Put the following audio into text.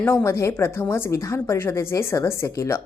मध्ये प्रथमच विधान परिषदेचे सदस्य केलं.